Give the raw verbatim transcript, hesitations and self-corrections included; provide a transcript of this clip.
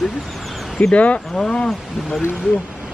Tidak. Ah, lima ribu.